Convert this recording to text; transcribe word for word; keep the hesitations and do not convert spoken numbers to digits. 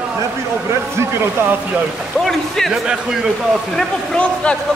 Je hebt hier oprecht zieke rotatie uit. Holy shit! Je hebt echt goede rotatie. Triple front straks.